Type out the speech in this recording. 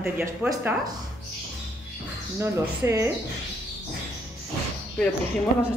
Estanterías puestas. No lo sé. Pero pusimos las